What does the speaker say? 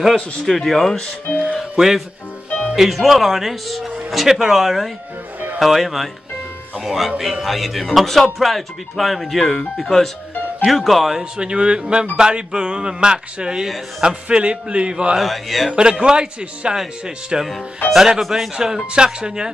Rehearsal Studios with His Royal Highness Tipper Irie. How are you, mate? I'm alright, B. How you doing, my I'm so proud to be playing with you because you guys, when you remember Barry Boom and Maxi and Philip Levi, were the greatest sound system I'd ever been to. Saxon, yeah.